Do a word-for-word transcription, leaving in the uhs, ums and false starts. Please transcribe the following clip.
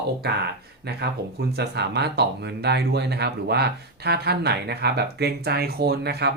โอกาสนะครับผมคุณจะสามารถต่อเงินได้ด้วยนะครับ หรือว่าถ้าท่านไหนนะครับแบบเกรงใจคนนะครับ